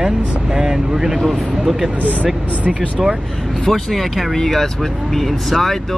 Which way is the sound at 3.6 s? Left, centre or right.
Centre.